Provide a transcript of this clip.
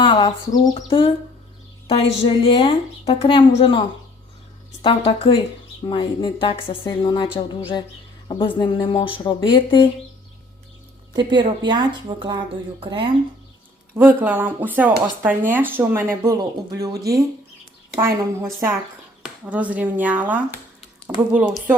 Мала фрукти та й желе, та крем уже, ну, став такий, май не так ся сильно почав дуже, аби з ним не мож робити. Тепер опять викладую крем. Виклала усе остальне, що в мене було у блюді. Файно госяк розрівняла, аби було все.